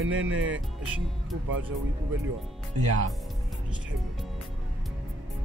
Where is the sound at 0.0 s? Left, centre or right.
Right.